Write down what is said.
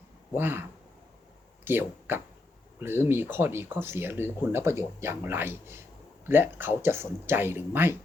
ว่า เกี่ยวกับหรือมีข้อดีข้อเสียหรือคุณประโยชน์อย่างไร และเขาจะสนใจหรือไม่